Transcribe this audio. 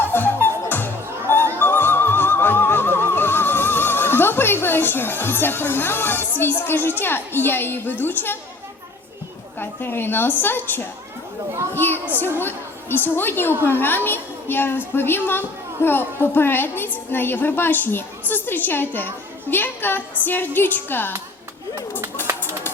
Добрий вечір! І це програма «Світське життя». І я її ведуча Катерина Осадча. І сьогодні у програмі я розповім вам про попередниць на Євробаченні. Зустрічайте, Вірка Сердючка!